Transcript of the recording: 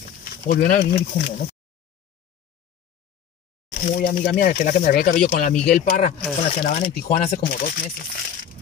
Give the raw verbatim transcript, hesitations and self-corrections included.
Volvieron a venir y me dijo, no, no. Muy amiga mía, que es la que me arregló el cabello con la Miguel Parra, con la que andaban en Tijuana hace como dos meses.